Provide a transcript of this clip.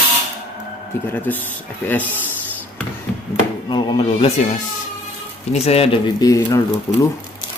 300 fps untuk 0,12 ya mas. Ini saya ada BB 020.